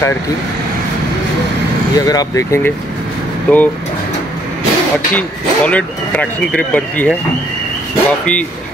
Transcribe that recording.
Tyre की। ये अगर आप देखेंगे तो अच्छी solid traction grip बनती है, काफ़ी।